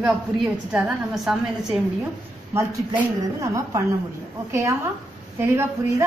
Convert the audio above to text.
புரிய வச்சுட்டாதான் நம்ம சம் என்ன செய்ய முடியும், மல்டிப்ளைங்கிறது நம்ம பண்ண முடியும். ஓகேயாமா? தெளிவாக புரியுதா?